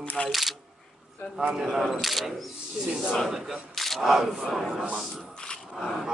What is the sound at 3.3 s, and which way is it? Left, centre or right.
Speech, centre.